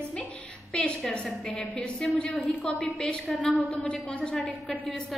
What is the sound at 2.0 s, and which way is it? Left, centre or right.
Speech, centre.